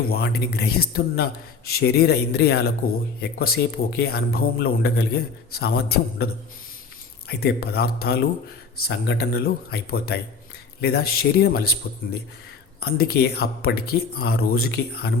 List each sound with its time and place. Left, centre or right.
0.0 s a man's voice: left
7.3 s a man's voice: left
12.8 s a man's voice: left